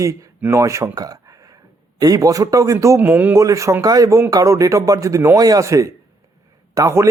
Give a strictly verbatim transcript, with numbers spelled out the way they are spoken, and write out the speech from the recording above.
নয় সংখ্যা। এই বছরটাও কিন্তু মঙ্গলের সংখ্যা এবং কারো date of birth যদি নয় আসে তাহলে।